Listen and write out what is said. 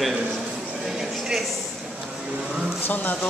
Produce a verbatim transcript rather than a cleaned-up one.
Zona dos.